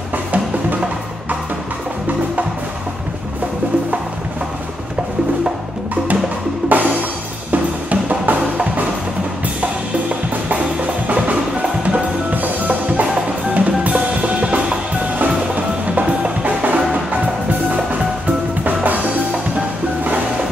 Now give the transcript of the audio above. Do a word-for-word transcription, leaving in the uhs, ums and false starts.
(no speech)